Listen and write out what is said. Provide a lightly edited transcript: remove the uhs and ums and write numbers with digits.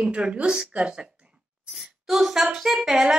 Introduce कर सकते हैं। तो सबसे पहला